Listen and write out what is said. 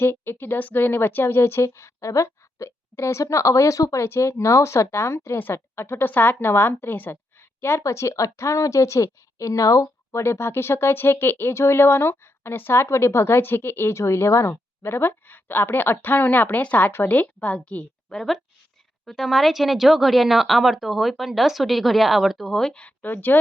1થી 10 ઘડિયાળની વચ્ચે આવી જાય છે, બરાબર? તો 63નો અવયવ શું પડે છે? 9 સતામ 63 અથવા તો 7 નવામ 63. ત્યાર પછી 98 જે છે એ 9 વડે ભાગી શકાય છે કે એ જોઈ લેવાનું અને 7 વડે ભગાય છે કે એ જોઈ લેવાનું, બરાબર? તો આપણે 98ને આપણે 7 વડે ભાગીએ, બરાબર? તો તમારે છે ને જો ઘડિયાળ ન આવડતો હોય પણ 10 સુધી ઘડિયાળ આવડતું હોય તો જ.